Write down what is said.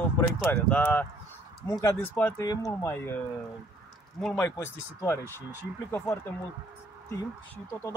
Proiectoare, dar munca din spate e mult mai costisitoare și implică foarte mult timp și totodată.